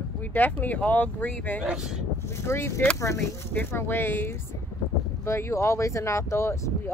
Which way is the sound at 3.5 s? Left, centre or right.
Left.